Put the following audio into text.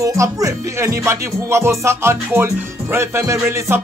I pray for anybody who a bust a hot cold. Pray for me release a.